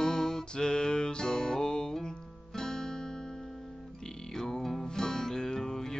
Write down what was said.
Tears a hole, the old familiar.